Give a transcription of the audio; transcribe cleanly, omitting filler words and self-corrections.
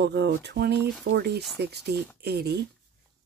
We'll go 20, 40, 60, 80.